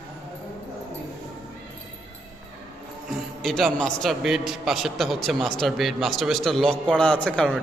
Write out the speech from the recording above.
এটা master bed, পাশেরটা হচ্ছে master bed. Master বেডটা লক করা আছে কারণ।